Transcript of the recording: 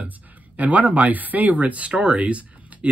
And one of my favorite stories